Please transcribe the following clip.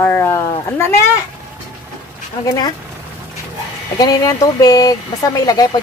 Ano na na? Ano gani ah? Lagyan niyo ng tubig. Basta may ilagay pa.